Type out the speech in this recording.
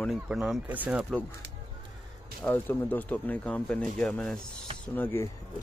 Morning, प्रणाम। कैसे हैं आप लोग? आज तो मैं दोस्तों अपने काम पे नहीं गया। मैंने सुना कि।